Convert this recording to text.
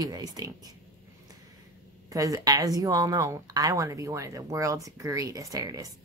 You guys think? Because as you all know, I want to be one of the world's greatest artists.